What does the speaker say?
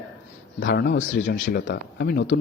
ধারণা ও সৃজনশীলতা। আমি নতুন।